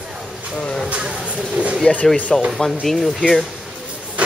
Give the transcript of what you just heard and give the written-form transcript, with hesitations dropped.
Yesterday we saw Vandinho here.